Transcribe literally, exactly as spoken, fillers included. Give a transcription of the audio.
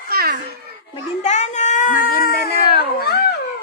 Maguindanao! Maguindanao.